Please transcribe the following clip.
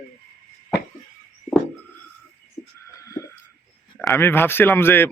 আমি ভাবছিলাম যে।